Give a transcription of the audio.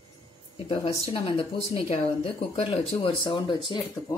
இப்போ ஃபஸ்ட்டு நம்ம இந்த பூசணிக்காய் வந்து குக்கரில் வச்சு ஒரு சவுண்ட் வச்சு எடுத்துப்போம்.